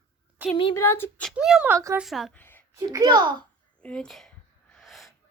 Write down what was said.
Kemiği birazcık çıkmıyor mu arkadaşlar? Çıkıyor. Evet.